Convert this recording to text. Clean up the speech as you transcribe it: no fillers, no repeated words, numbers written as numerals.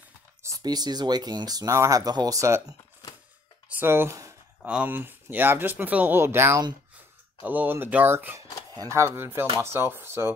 Species Awakening. So now I have the whole set. So, yeah, I've just been feeling a little down, a little in the dark, and haven't been feeling myself. So.